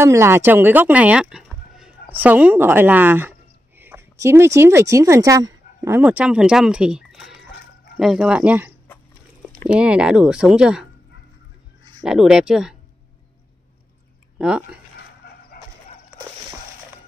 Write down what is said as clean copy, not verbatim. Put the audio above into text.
Là trồng cái gốc này á, sống gọi là 99,9%, nói 100% thì đây các bạn nhé. Như thế này đã đủ sống chưa? Đã đủ đẹp chưa? Đó.